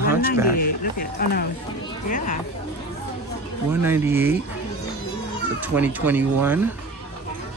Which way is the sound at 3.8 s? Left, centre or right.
Centre.